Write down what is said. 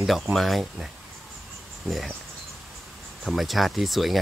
ดอกไม้นะ เนี่ย ธรรมชาติที่สวยงาม